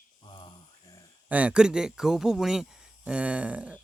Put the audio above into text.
아, 예. 예, 그런데 그 부분이